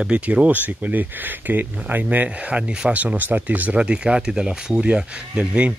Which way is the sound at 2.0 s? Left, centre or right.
Right.